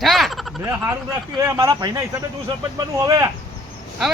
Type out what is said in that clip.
મેં સારું રાખ્યું હે, મારા ભાઈના હિસાબે તું સરપંચ બનવું હવે. હવે.